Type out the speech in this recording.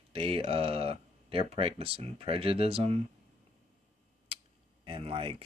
They're practicing prejudice and like